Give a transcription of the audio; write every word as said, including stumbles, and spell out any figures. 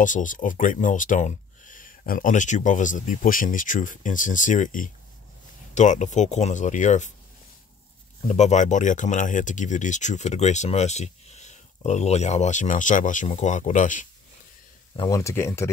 Apostles of Great Millstone and honest you brothers that be pushing this truth in sincerity throughout the four corners of the earth. And the Babai body are coming out here to give you this truth for the grace and mercy of the Lord Yahweh Shema Shai Shema Kodash. I wanted to get into the